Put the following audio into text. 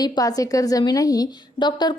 5 acre जमीनही doctor.